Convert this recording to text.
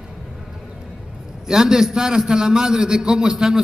Han de estar hasta la madre de cómo están.